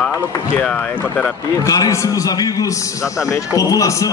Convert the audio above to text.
Porque a equoterapia. Caríssimos amigos, exatamente população.